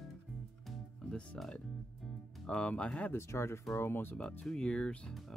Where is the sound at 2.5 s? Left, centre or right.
Left.